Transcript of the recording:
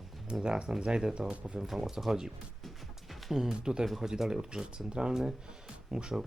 Zaraz tam zejdę, to powiem Wam, o co chodzi. Tutaj wychodzi dalej odkurzacz centralny. Muszę